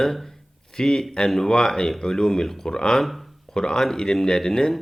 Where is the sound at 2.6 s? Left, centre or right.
Left.